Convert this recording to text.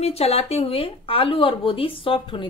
में चलाते हुए आलू और बोदी सॉफ्ट होने।